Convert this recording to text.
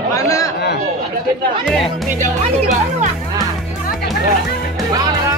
Mana? Ini jagoan lu, Bang.